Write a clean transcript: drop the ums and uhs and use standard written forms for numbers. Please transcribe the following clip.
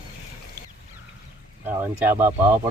આવન ચા બા પાવા.